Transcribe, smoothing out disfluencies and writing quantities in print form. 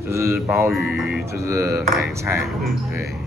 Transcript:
这是鲍鱼，这是海菜，对。